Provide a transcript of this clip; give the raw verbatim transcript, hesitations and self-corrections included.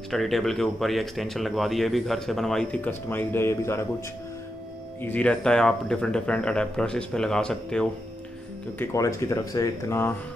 Study table के ऊपर ये एक्सटेंशन लगवा दी। ये भी घर से बनवाई थी, कस्टमाइज्ड है ये भी सारा कुछ। ईजी रहता है, आप different different adapters इस पर लगा सकते हो, क्योंकि कॉलेज की तरफ से इतना।